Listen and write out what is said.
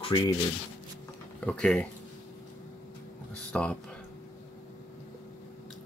Created. Okay. Stop.